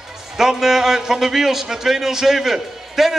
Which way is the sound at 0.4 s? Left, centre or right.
Centre.